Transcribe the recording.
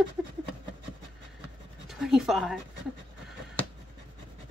25.